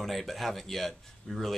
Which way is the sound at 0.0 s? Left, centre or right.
Centre.